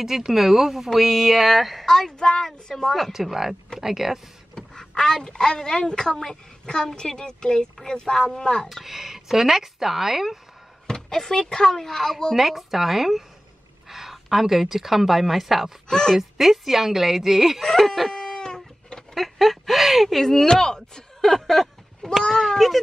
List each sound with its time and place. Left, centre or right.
0.0 s a woman's voice: centre
1.9 s speech: centre
2.7 s a woman's voice: centre
3.1 s a woman's voice: centre
4.6 s a woman's voice: centre
8.6 s a woman's voice: centre
10.9 s speech: centre
12.4 s a woman's voice: centre
13.8 s a sound: centre
14.1 s a woman's voice: centre
15.9 s speech: centre
16.2 s a woman's voice: centre
17.6 s chicken: centre
19.1 s speech: centre